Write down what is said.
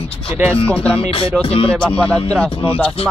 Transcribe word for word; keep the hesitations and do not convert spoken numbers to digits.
Querés contra mí, pero siempre vas para atrás, no das más.